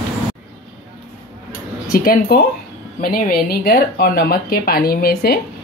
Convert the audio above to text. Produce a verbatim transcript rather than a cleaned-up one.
Chicken को मैंने vinegar और नमक के पानी में से।